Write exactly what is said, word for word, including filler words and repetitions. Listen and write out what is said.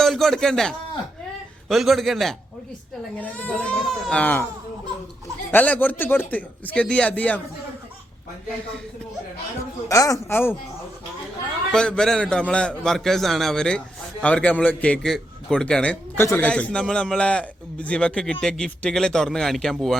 ഓൽക്ക് കൊടുക്കണ്ടേ? ഓൽക്ക് കൊടുക്കണ്ടേ? ആ, അല്ല, കൊടുത്ത് കൊടുത്ത്. ഇസ്കെ ദിയാ ദിയാ. ആ, ആവും. ഇപ്പൊ ഇവരാണ് കേട്ടോ, നമ്മളെ വർക്കേഴ്സ് ആണ് അവര്. അവർക്ക് നമ്മള് കേക്ക് കൊടുക്കാണ്. നമ്മൾ നമ്മളെ ജിവക്ക് കിട്ടിയ ഗിഫ്റ്റുകൾ തുറന്ന് കാണിക്കാൻ പോവാണ്.